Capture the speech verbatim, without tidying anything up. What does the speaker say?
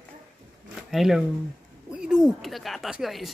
Hello. Waduh, kita ke atas guys.